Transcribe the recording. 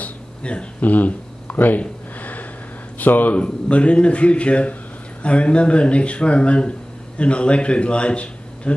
Yes. Mm-hmm. Great. So, but in the future, I remember an experiment in electric lights.